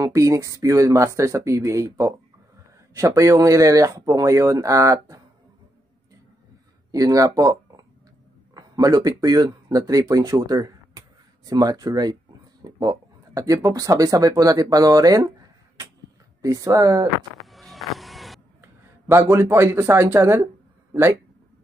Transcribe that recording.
Phoenix Fuel Master sa PBA po. Siya po yung ire-react ko po ngayon at yun nga po, malupit po yun na 3-point shooter si Matthew Wright po. At yun po, sabay-sabay po natin panoorin. Peace out. Bago ulit po kayo dito sa aking channel, like,